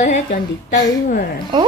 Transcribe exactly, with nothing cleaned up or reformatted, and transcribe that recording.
Hết chọn đi tư mà.